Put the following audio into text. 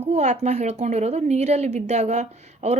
ಆತ್ಮ ಹೇಳ್ಕೊಂಡಿರೋದು ನೀರಲ್ಲಿ ಬಿದ್ದಾಗ ಅವರ.